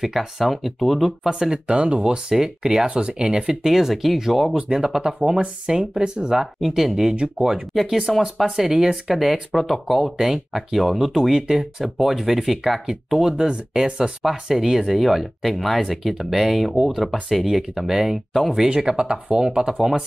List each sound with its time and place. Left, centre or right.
0.0 s speech: centre
1.3 s speech: centre
4.6 s speech: centre
6.4 s speech: centre
13.5 s speech: centre